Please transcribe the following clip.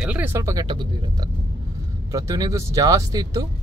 ಎಲ್ಲರಿಗೆ ಸ್ವಲ್ಪ ಕೆಟ್ಟ ಬುದ್ಧಿ ಇರುತ್ತೆ. ಪ್ರತಿಯೊಂದು ಜಾಸ್ತಿ ಇತ್ತು.